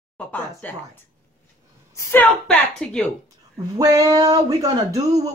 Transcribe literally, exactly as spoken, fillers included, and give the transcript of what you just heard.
about that. That's Right. Silk, back to you. Well, we're gonna do what